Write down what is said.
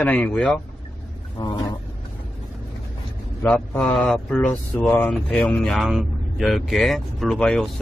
차량이고요. 라파 플러스 원 대용량 10개, 블루바이오스.